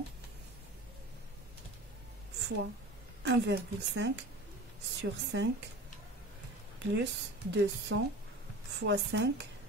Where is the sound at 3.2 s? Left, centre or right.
Right.